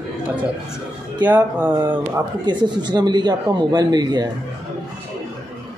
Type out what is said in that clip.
अच्छा, क्या आपको कैसे सूचना मिली कि आपका मोबाइल मिल गया है?